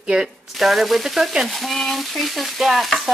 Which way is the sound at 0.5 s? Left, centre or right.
Centre.